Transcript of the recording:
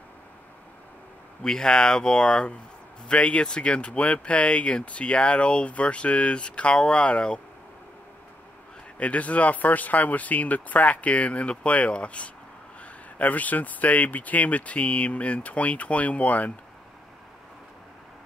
We have our Vegas against Winnipeg and Seattle versus Colorado. And this is our first time we're seeing the Kraken in the playoffs ever since they became a team in 2021.